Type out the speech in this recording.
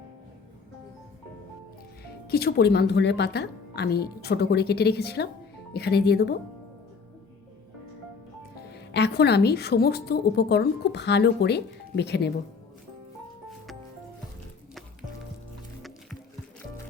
কিছু পরিমাণ ধনে পাতা আমি ছোট করে কেটে রেখেছিলাম, এখানে দিয়ে দেবো। এখন আমি সমস্ত উপকরণ খুব ভালো করে মেখে নেব।